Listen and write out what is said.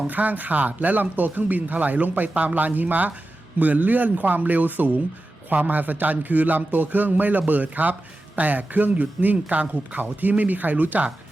ข้างขาดและลำตัวเครื่องบินถลายลงไปตามลานหิมะ เหมือนเลื่อนความเร็วสูง ความมหัศจรรย์คือลำตัวเครื่องไม่ระเบิดครับ แต่เครื่องหยุดนิ่งกลางหุบเขาที่ไม่มีใครรู้จัก